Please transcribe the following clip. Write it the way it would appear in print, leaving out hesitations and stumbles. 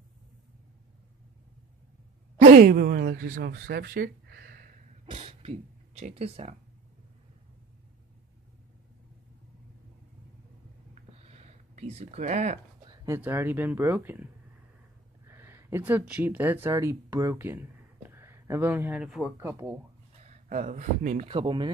Hey everyone, Alexis on Savage here. Check this out. Piece of crap. It's already been broken. It's so cheap that it's already broken. I've only had it for a couple of, maybe a couple minutes.